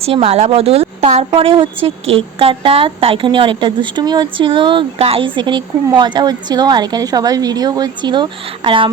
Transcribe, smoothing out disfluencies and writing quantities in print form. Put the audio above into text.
মালা বদল, তারপরে হচ্ছে কেক কাটা। তা এখানে অনেকটা দুষ্টুমি হচ্ছিল গাইস, এখানে খুব মজা হচ্ছিল। আর এখানে সবাই ভিডিও করছিল। আর।